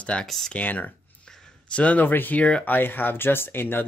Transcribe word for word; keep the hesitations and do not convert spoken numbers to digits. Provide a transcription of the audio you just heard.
Scanner. So then over here, I have just another